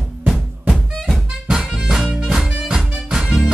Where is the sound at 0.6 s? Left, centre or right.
Centre.